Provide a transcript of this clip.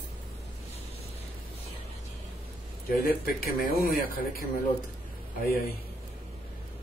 Yo ahí le quemé uno y acá le quemé el otro. Ahí, ahí.